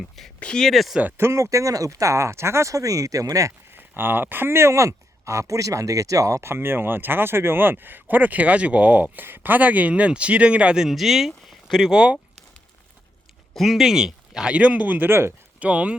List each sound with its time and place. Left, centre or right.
0.3 s speech: centre
1.1 s speech: right
3.8 s speech: right
6.4 s speech: right; by 10.8 s centre
10.8 s speech: centre
11.9 s speech: centre
13.6 s speech: centre
14.5 s speech: right
15.6 s speech: right